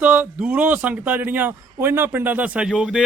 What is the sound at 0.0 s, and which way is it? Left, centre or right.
A man's voice, centre.